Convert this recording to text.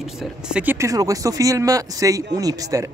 Hipster. Se ti è piaciuto questo film, sei un hipster.